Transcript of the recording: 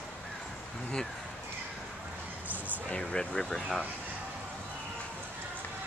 This is a Red River house.